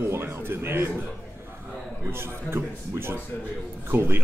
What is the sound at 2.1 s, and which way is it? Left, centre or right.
A man's voice, right.